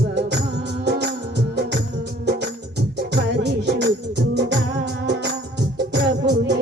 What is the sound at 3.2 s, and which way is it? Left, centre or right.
Music, right.